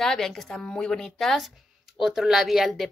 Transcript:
Vean que están muy bonitas. Otro labial de